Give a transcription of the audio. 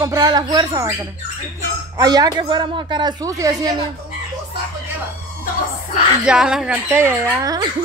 Comprar la fuerza, va a creer. Allá que fuéramos a cara sucia, decía niño. Dos sacos lleva. Dos sacos. Ya la canté, ya.